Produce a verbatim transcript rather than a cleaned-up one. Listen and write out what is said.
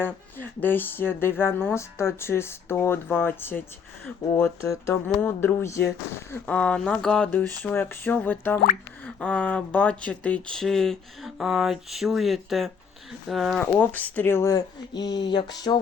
Десь дев'яносто чи сто двадцять. От, тому, друзі, а, нагадую, що якщо ви там а, бачите чи а, чуєте е, обстріли, і якщо